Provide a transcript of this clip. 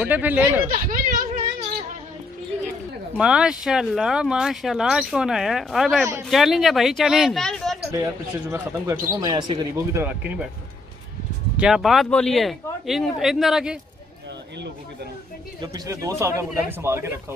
गुड्डे फिर ले लो। माशाल्लाह माशाल्लाह, आज कौन आया है? अरे भाई चैलेंज है भाई, चैलेंज। यार पिछले जो मैं खत्म कर चुका हूँ, मैं ऐसे गरीबों की तरह रख के नहीं बैठता। क्या बात बोली है, इन तरह के, इन लोगों की तरह जो पिछले 2 साल का गुड्डा भी संभाल के रखा।